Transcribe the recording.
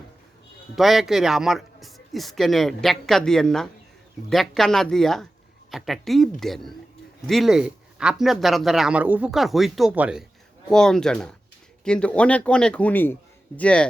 দয়া করে আমার স্ক্যানে ডেক্কা দিয়েন না, ডেক্কা না দিয়া একটা টিপ দেন, দিলে আপনার দ্বারা দ্বারা আমার উপকার হইতেও পারে, কোন জানা। কিন্তু অনেক অনেক শুনি যে।